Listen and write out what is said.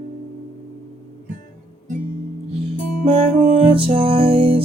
แม้หัวใจ